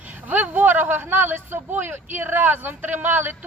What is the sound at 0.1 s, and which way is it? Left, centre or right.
Speech, right.